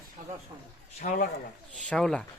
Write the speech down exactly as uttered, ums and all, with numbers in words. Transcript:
শ্যাওলা কালার। শ্যাওলা।